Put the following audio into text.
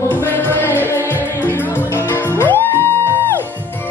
Me duele.